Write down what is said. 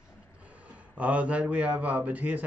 Then we have Matthias.